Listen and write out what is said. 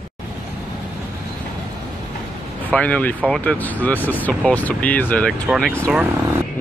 Finally found it. This is supposed to be the electronics store.